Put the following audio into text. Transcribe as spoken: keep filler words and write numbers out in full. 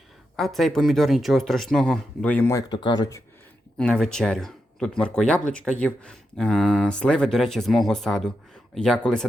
А цей помідор, нічого страшного, доїмо, як то кажуть, на вечерю. Тут Марко яблучка їв, е, сливи, до речі, з мого саду. Я коли